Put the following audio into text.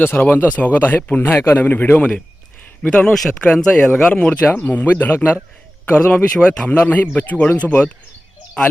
सर्वांचं स्वागत आहे पुन्हा एका नवीन व्हिडिओमध्ये. मित्रांनो, शेतकऱ्यांचा एल्गार मोर्चा मुंबईत धडकणार, कर्जमाफीशिवाय थांबणार नाही, बच्चू कडूंसोबत.